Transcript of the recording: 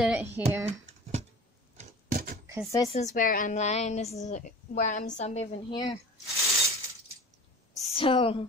It here, because this is where I'm lying, this is where I'm sunbathing here. So.